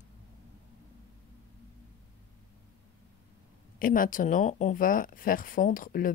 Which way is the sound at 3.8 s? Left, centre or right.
Left.